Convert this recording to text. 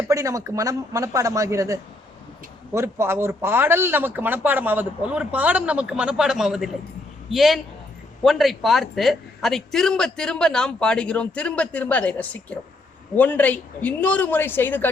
எப்படி நமக்கு மனப்பாடமாகிறது? ஒரு பாடல் நமக்கு மனப்பாடமாவது போல் ஒரு பாடம் நமக்கு மனப்பாடமாவதில்லை. ஏன்? ஒன்றை பார்த்து அதை திரும்ப திரும்ப நாம் பாடுகிறோம், திரும்ப திரும்ப அதை ரசிக்கிறோம். ஒன்றை இன்னொரு முறை செய்து.